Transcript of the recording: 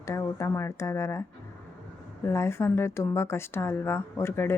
ಊಟ ಮಾಡ್ತಾ ಇದ್ದಾರೆ. ಲೈಫ್ ಅಂದರೆ ತುಂಬ ಕಷ್ಟ ಅಲ್ವಾ ಹೊರ್ಗಡೆ.